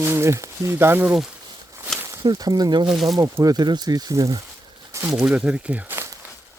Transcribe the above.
이 난으로 술 담는 영상도 한번 보여드릴 수 있으면 한번 올려드릴게요.